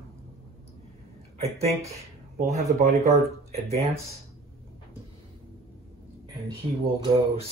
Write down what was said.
I think we'll have the bodyguard advance, and he will go